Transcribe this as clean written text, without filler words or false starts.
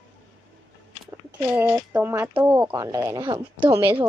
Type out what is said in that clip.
โอเค tomato ก่อนเลยนะครับ tomato.